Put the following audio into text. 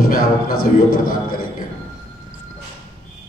उसमें आप अपना सहयोग प्रदान करेंगे।